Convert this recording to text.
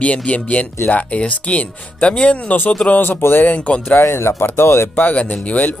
bien, bien, bien la skin. También nosotros vamos a poder encontrar en el apartado de paga en el nivel